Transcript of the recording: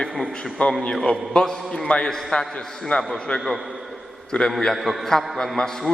Niech mu przypomni o boskim majestacie Syna Bożego, któremu jako kapłan ma służyć.